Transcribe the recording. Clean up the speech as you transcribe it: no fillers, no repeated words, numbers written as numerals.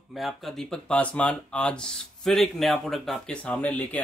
मैं आपका दीपक पासवान आज फिर एक नया प्रोडक्ट आपके सामने लेके।